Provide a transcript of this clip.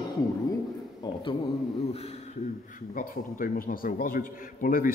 Chóru, o, to łatwo tutaj można zauważyć, po lewej